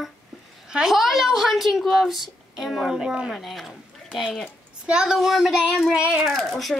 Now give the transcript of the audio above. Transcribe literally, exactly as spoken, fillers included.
Hollow Hunting Gloves and a Wormadam. Dang it. It's another Wormadam rare. Or should